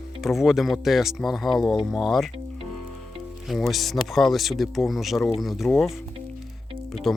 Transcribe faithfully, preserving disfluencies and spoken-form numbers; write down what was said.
Проводимо тест мангалу Алмар. Ось, напхали сюди повну жаровню дров. Притому